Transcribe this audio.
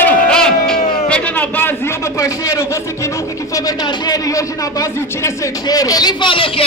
Perdeu na base, ô meu parceiro, você que nunca que foi verdadeiro e hoje na base o tiro é certeiro. Ele falou que